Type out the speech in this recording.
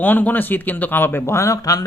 কনকনে শীত কিন্তু কাঁপাবে, ভয়ানক ঠান্ডা।